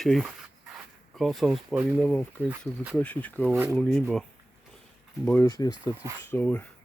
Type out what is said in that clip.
Dzisiaj kosą spalinową w końcu wykosić koło uli, bo już niestety pszczoły.